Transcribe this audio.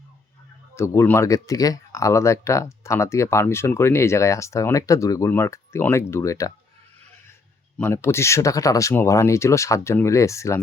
তো গুলমার্গের থেকে আলাদা একটা থানা থেকে পারমিশন করে নিয়ে এই জায়গায় আসতে হয়, অনেকটা দূরে, গুলমার্গ থেকে অনেক দূরে এটা। মানে 2500 টাকা টাটা সুমো ভাড়া নিয়েছিল, 7 জন মিলে এসেছিলাম।